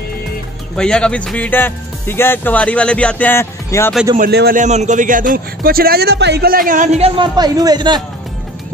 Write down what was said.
भैया का भी स्पीड है, ठीक है। कवारी वाले भी आते हैं यहाँ पे, जो मोहल्ले वाले हैं मैं उनको भी कह दूं कुछ रह जाए तो भाई को लेके आना, ठीक है, हमारे भाई नूं बेचना।